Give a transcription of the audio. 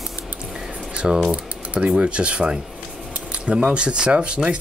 So, but they work just fine. The mouse itself is nice.